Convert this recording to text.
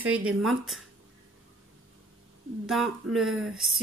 Feuille de menthe dans le.